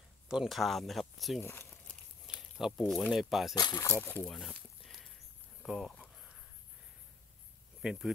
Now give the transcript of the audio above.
ต้นคามนะครับ ซึ่ง เราปลูกไว้ในป่าเศรษฐกิจครอบครัวนะครับ ก็ เป็นพื้น